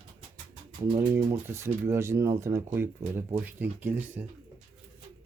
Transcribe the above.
Bunların yumurtasını güvercinin altına koyup böyle boş denk gelirse.